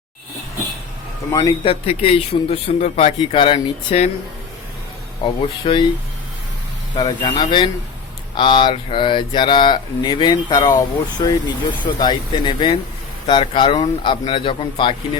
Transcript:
তো মানিকদার থেকে এই সুন্দর সুন্দর পাখি কারা নিচ্ছেন অবশ্যই তারা জানাবেন। আর যারা নেবেন তারা অবশ্যই নিজস্ব দায়িত্বে নেবেন, তার কারণ আপনারা যখন পাখি নেবেন।